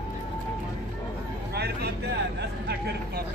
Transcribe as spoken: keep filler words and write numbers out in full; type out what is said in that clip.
Right about that. That's not good.